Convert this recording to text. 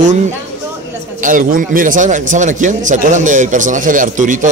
Mira, ¿saben a quién? ¿Se acuerdan del personaje de Arturito?